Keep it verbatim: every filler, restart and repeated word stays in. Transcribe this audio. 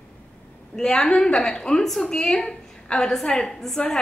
Lernen, damit umzugehen, aber das halt, das soll halt